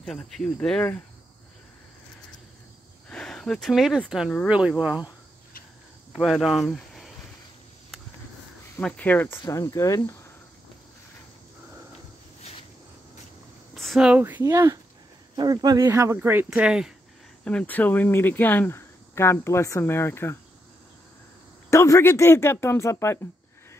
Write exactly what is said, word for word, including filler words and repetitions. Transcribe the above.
Got a few there. The tomatoes done really well, but um, my carrots done good. So yeah, everybody have a great day. And until we meet again, God bless America. Don't forget to hit that thumbs up button.